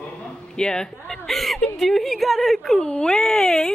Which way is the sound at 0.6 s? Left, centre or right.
Centre.